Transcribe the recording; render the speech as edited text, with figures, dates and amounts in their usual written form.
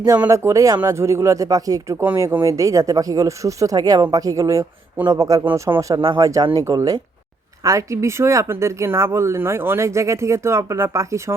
আমরা করেই আমরা ঝুড়িগুলোতে পাখি একটু কমিয়ে কমিয়ে দিই, যাতে পাখিগুলো সুস্থ থাকে এবং পাখিগুলো কোনো প্রকার কোনো সমস্যা না হয় জার্নি করলে। আরেকটি বিষয় আপনাদেরকে না বললে নয়, অনেক জায়গা থেকে তো আপনারা পাখি।